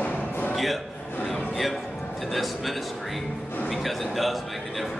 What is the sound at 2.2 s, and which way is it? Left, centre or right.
A man's voice, centre.